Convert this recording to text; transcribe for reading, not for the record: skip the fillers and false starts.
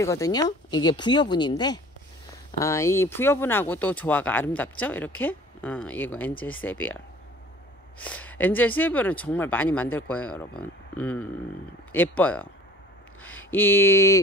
거든요. 이게 부여분인데, 이 부여분하고 또 조화가 아름답죠. 이렇게. 이거 엔젤 세비얼. 엔젤 세비얼은 정말 많이 만들 거예요, 여러분. 예뻐요. 이